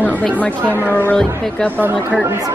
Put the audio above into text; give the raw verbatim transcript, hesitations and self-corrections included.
I don't think my camera will really pick up on the curtains.